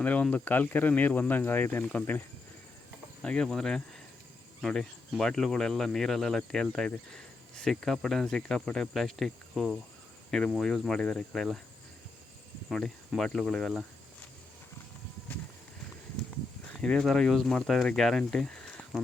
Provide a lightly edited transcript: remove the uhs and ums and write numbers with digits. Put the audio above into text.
ಅಂದರೆ ಒಂದು ಕಾಲು ಕೆರೆ ನೀರು ಬಂದಂಗೆ ಆಗಿದೆ ಅನ್ಕೊತೀನಿ. ಹಾಗೆ ಬಂದರೆ ನೋಡಿ, ಬಾಟ್ಲುಗಳೆಲ್ಲ ನೀರಲ್ಲೆಲ್ಲ ತೇಲ್ತಾ ಇದೆ. ಸಿಕ್ಕಾಪಟ್ಟೆ ಸಿಕ್ಕಾಪಟ್ಟೆ ಪ್ಲಾಸ್ಟಿಕ್ಕು ಇದು ಯೂಸ್ ಮಾಡಿದ್ದಾರೆ ಈ ಕಡೆ ಎಲ್ಲ. ನೋಡಿ, ಬಾಟ್ಲುಗಳಿವೆಲ್ಲ. ಇದೇ ಥರ ಯೂಸ್ ಮಾಡ್ತಾಯಿದ್ರೆ ಗ್ಯಾರಂಟಿ.